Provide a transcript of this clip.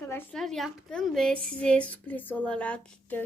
Arkadaşlar, yaptım ve size sürpriz olarak.